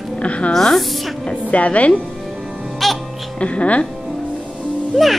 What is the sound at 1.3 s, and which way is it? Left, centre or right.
Speech, left.